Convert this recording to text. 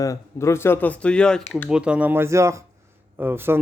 Дровцята стоять, кубота на мазях, все.